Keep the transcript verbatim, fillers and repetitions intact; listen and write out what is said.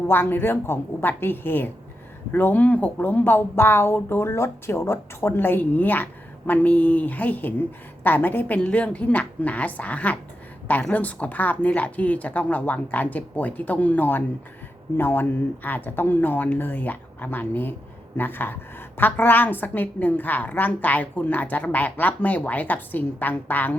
วังในเรื่องของอุบัติเหตุ ล้มหกล้มเบาๆ โดนรถเฉี่ยวรถชนอะไรอย่างเงี้ยมันมีให้เห็นแต่ไม่ได้เป็นเรื่องที่หนักหนาสาหัส แต่เรื่องสุขภาพนี่แหละที่จะต้องระวังการเจ็บป่วยที่ต้องนอน นอนอาจจะต้องนอนเลยอะประมาณนี้นะคะ พักร่างสักนิดนึงค่ะ ร่างกายคุณอาจจะแบกรับไม่ไหวกับสิ่งต่างๆ